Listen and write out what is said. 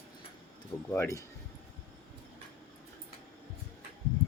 ते बघ गाडी.